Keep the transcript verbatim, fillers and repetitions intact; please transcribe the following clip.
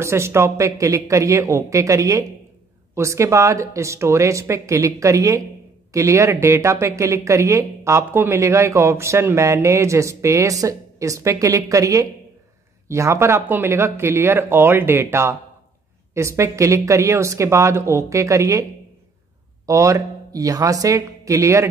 Stop पे click करिए, okay करिए। उसके बाद स्टोरेज पे क्लिक करिए, क्लियर डेटा पे क्लिक करिए। आपको मिलेगा एक option manage space, इस पे क्लिक करिए। यहाँ पर आपको मिलेगा clear all data, इस पे क्लिक करिए। उसके बाद ओके करिए और यहाँ से क्लियर।